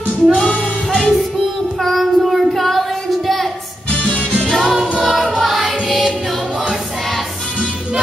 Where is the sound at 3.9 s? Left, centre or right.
Left.